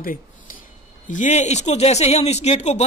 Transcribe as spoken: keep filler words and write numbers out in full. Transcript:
पे। ये इसको जैसे ही हम इस गेट को बंद।